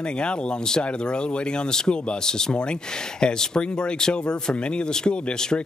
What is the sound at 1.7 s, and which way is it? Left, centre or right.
Speech, centre.